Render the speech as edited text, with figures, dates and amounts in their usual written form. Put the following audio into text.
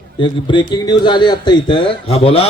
एक breaking news आली आता इथं. हा, बोला.